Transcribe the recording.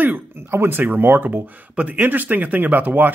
I wouldn't say remarkable, but the interesting thing about the watch